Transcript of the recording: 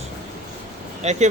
একেবারে।